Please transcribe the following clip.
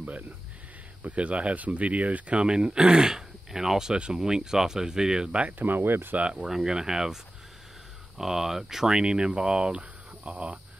Button, because I have some videos coming and also some links off those videos back to my website where I'm going to have training involved.